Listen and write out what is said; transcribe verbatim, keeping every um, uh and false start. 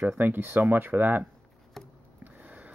Thank you so much for that.